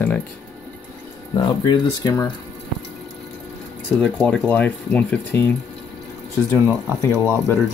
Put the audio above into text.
Now I upgraded the skimmer to the AquaticLife 115, which is doing, I think, a lot better